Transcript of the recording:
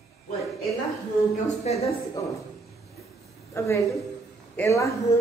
Olha, ela arranca os pedacinhos, ó. Tá vendo? Ela arranca.